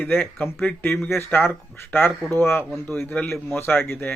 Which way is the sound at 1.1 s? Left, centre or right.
Left.